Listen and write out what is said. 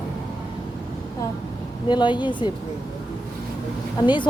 ค่ะนี่120อันนี้